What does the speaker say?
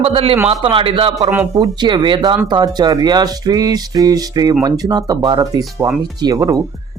ಸಂದರ್ಭದಲ್ಲಿ ಮಾತನಾಡಿದ ಪರಮಪೂಜ್ಯ ವೇದಾಂತಾಚಾರ್ಯ ಶ್ರೀ ಶ್ರೀ ಶ್ರೀ ಮಂಜುನಾಥ ಭಾರತಿ ಸ್ವಾಮೀಜಿಯವರು,